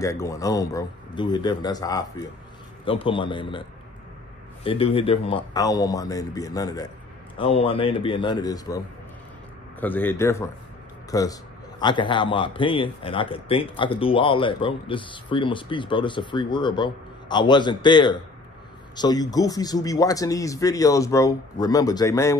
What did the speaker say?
Got going on, bro. It do hit different. That's how I feel. Don't put my name in that. It do hit different. I don't want my name to be in none of that. I don't want my name to be in none of this, bro. Because it hit different. Because I can have my opinion and I could think. I could do all that, bro. This is freedom of speech, bro. This is a free world, bro. I wasn't there. So you goofies who be watching these videos, bro, remember, J-Mane.